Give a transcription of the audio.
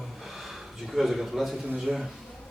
Dziękuję za gratulacje, trenerze.